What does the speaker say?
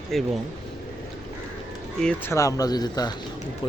এবং এছাড়া আমরা যদি তার উপরে।